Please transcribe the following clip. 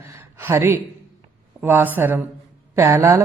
Hari వాసరం, Pelala.